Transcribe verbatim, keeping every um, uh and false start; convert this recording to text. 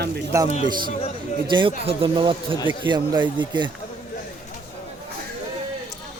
দাম বেশি। যাই হোক, ধন্যবাদ। দেখি আমরা এইদিকে।